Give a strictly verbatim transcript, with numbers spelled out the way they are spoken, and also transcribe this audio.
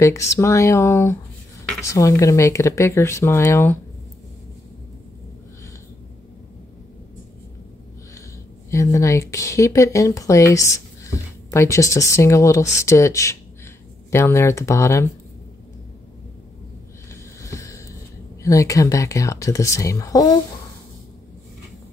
Big smile. So I'm gonna make it a bigger smile. And then I keep it in place by just a single little stitch down there at the bottom. And I come back out to the same hole.